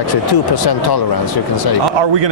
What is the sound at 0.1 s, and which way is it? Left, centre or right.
Speech, left.